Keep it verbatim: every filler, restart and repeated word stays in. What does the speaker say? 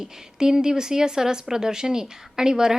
तीन दिवसीय सरस प्रदर्शनी आणि वऱ्हाडी.